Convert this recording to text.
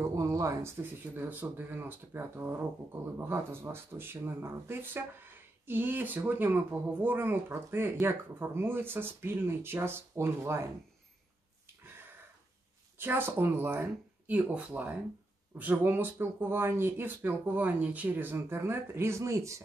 Онлайн з 1995 року, коли багато з вас хто ще не народився. І сьогодні ми поговоримо про те, як формується спільний час онлайн. Час онлайн і офлайн в живому спілкуванні і в спілкуванні через інтернет різниця.